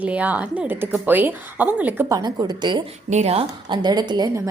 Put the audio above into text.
இல்லையா, அந்த இடத்துக்கு போய் அவங்களுக்கு பணம் கொடுத்து நேராக அந்த இடத்துல நம்ம.